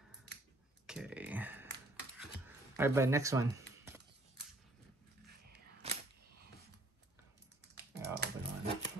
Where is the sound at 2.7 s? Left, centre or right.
Centre.